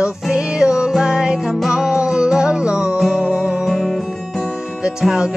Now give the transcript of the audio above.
Feel like I'm all alone. The tile.